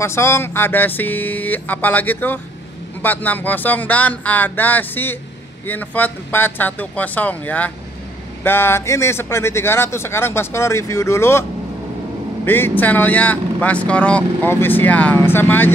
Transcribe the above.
Ada si apalagi tuh 460 dan ada si Invert 410 ya. Dan ini Splendid 300 sekarang Baskoro review dulu di channelnya Baskoro Official. Sama aja.